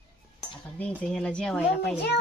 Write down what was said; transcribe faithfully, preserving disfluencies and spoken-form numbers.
आता द्यायचं ह्याला जेवायला पाहिजे.